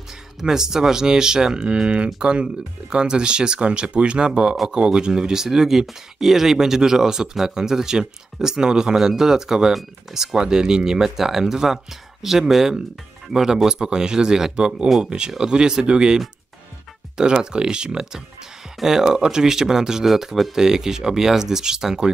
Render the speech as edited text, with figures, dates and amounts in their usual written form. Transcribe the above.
Natomiast co ważniejsze, koncert się skończy późno, bo około godziny 22 i jeżeli będzie dużo osób na koncercie, zostaną uruchomione dodatkowe składy linii metra M2, żeby można było spokojnie się rozjechać, bo umówmy się, o 22 to rzadko jeździ metro. Oczywiście będą też dodatkowe tutaj jakieś objazdy z przystanku.